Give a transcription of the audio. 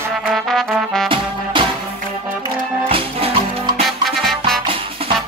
(no speech)